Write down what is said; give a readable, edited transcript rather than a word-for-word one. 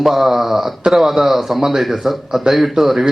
ತುಂಬ ಹತ್ತಿರವಾದ ಸಂಬಂಧ ಇದೆ ಸರ್. ಅದು ದಯವಿಟ್ಟು ರಿವೀಲ್.